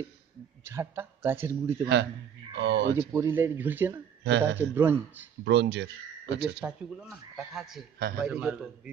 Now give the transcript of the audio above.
ঝাড়টা গাছের গুড়িতে বানানো। ওই যে পরিলাইট ঝুলছে না, ওটা হচ্ছে ব্রোঞ্জ। ব্রোঞ্জের। ওই যে স্ট্যাচুগুলো না রাখা আছে বাইরে যত।